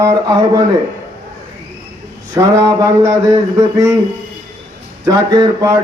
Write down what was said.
আহ্বানে সারা বাংলাদেশ ব্যাপী জাকের পার্টি।